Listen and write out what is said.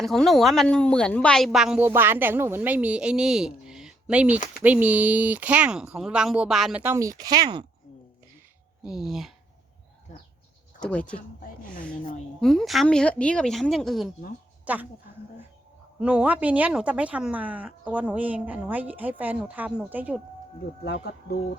ของหนูอะมันเหมือนใบบางบัวบานแต่ของหนูมันไม่มีไอ้นี่ ไม่มีแข้งของบางบัวบานมันต้องมีแข้ง นี่ สวยจริง ทำไปหน่อยๆหน่อย ทำไปเถอะดีกว่าไปทำอย่างอื่น ๆเนาะ จ้ะ หนูว่าปีเนี้ยหนูจะไม่ทำนาตัวหนูเองอะหนูให้แฟนหนูทำหนูจะหยุด หยุดเราก็ดู